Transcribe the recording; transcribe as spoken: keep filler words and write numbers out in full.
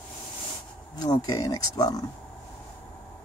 Okay, next one.